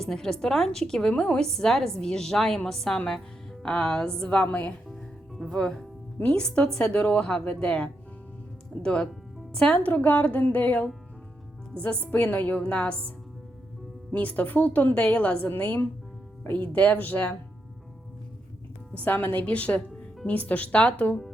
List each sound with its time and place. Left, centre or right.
0.0 s a woman's voice: centre; by 4.7 s left
5.5 s a woman's voice: centre
7.3 s a woman's voice: centre
9.7 s a woman's voice: left
18.9 s a woman's voice: left